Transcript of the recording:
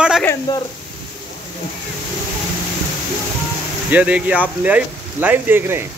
के अंदर। ये देखिए आप लाइव देख रहे हैं।